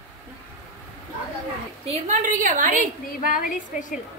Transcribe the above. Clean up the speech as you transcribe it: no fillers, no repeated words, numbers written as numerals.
തീർന്നോണ്ടിരിക്കുക. Vadi. Deepavali special.